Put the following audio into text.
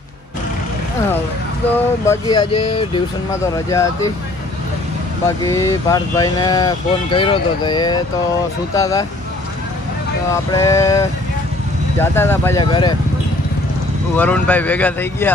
તો બાકી આજે ટ્યુશનમાં તો રજા હતી. બાકી પાર્થભાઈને ફોન કર્યો હતો તો એ તો સૂતા હતા. તો આપણે જતા હતા પાછા ઘરે. વરુણભાઈ ભેગા થઈ ગયા.